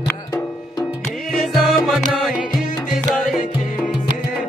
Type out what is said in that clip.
میرے زمانہ انتظار۔